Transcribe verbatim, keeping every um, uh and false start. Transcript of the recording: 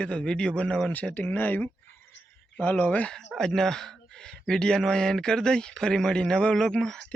તો વિડીયો બનાવવાનું સેટિંગ ના આવ્યું. હાલો, હવે આજના વિડીયોનો અહીંયા એન્ડ કરી દઈ. ફરી મળી નવા વ્લોગમાં.